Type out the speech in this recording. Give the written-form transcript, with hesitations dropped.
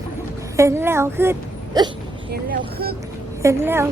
เห็นแล้วคือ เห็นแล้วคือ เห็นแล้ว